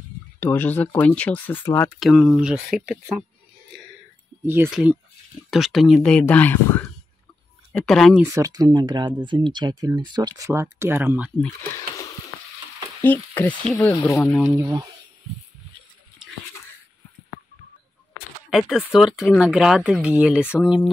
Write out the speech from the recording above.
Тоже закончился сладкий, он уже сыпется. Если то, что не доедаем. Это ранний сорт винограда. Замечательный сорт, сладкий, ароматный. И красивые гроны у него. Это сорт винограда Велес. Он немного